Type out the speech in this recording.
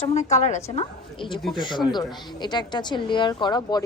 মনে কালার আছে না? এই যে খুব সুন্দর, এটা একটা আছে লেয়ার করা বডি।